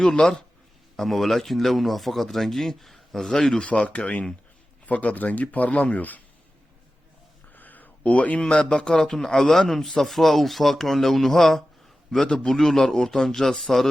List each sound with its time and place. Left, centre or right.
0.0 s a man's voice: centre
0.9 s speech: centre
3.5 s speech: left
7.5 s a sound: left
8.4 s a man's voice: centre